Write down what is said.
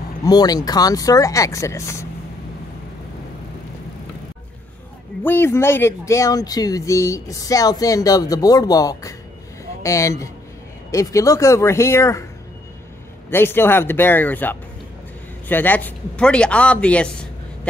Morning concert exodus. We've made it down to the south end of the boardwalk, and if you look over here, they still have the barriers up. So that's pretty obvious.